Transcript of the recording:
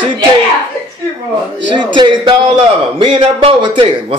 She tastes all of them. Me and her both were tasting.